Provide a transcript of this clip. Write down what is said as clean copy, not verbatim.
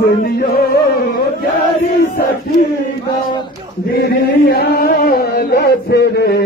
यो ग्यारी Sakina दिरिया लछेरे।